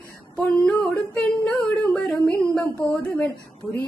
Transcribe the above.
பொன்னோடும் பெண்ணோடும் வரும் இன்பம் போதுமென புரிய.